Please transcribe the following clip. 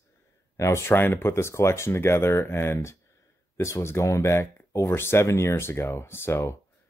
And I was trying to put this collection together, and this was going back over 7 years ago. So